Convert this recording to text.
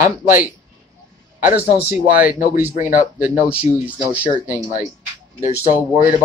I just don't see why nobody's bringing up the no shoes, no shirt thing. Like, they're so worried about.